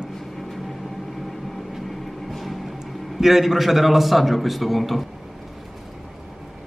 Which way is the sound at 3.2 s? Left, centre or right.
Centre.